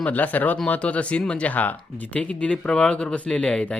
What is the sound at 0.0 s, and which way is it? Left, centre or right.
Speech, left.